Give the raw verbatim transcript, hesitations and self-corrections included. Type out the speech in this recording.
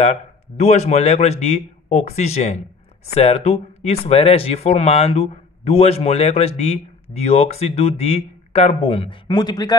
Duas moléculas de oxigênio, certo? Isso vai reagir formando duas moléculas de dióxido de carbono. Multiplicar.